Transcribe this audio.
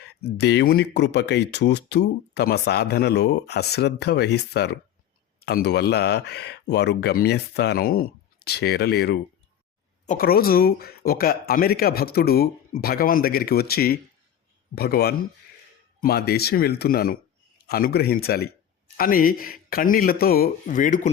దేవుని కృపకై చూస్తూ తమ సాధనలో అశ్రద్ధ వహిస్తారు. అందువల్ల వారు గమ్యస్థానం చేరలేరు. ఒకరోజు ఒక అమెరికా భక్తుడు భగవాన్ దగ్గరికి వచ్చి, భగవాన్, మా దేశం వెళ్తున్నాను, అనుగ్రహించాలి అని కన్నీళ్లతో.